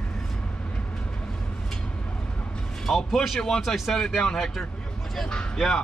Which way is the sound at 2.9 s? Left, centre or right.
Centre.